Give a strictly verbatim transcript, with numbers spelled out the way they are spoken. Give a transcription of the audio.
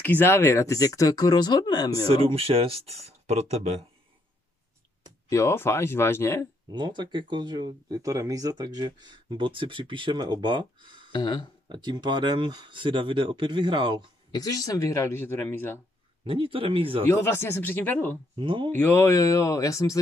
Závěr a teď jak to jako rozhodnem, jo? sedm šest pro tebe. Jo, fáš, vážně? No tak jako, že je to remíza, takže bod si připíšeme oba. Aha. A tím pádem si Davide opět vyhrál. Jak to, že jsem vyhrál, když je to remíza? Není to remíza. Jo, vlastně já jsem předtím vedl. No. Jo, jo, jo, já jsem myslel,